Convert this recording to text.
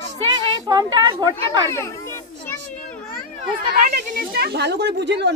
সে এই ফর্মটা আর ভরতে পারবে না। বুঝতে পারলে জিনিসটা? ভালো করে বুঝে।